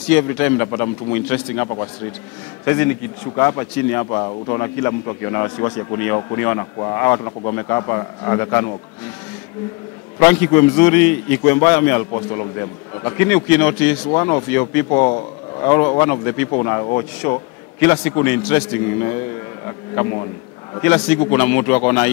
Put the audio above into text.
Si every time ndapata mtu interesting hapa kwa street. Saizi nikishuka hapa chini hapa utaona kila mtu akiona wasiwasi ya kuniona kwa hawa tunakogomeka hapa Aga Khan Walk. Prank ikuwe mzuri, ikuwe mbaya, mi I'll post all of them. Lakini ukinotice one of your people or one of the people una watch show kila siku ni interesting, come on. Kila siku kuna mtu ako na.